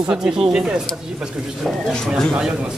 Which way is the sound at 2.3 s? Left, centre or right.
Centre.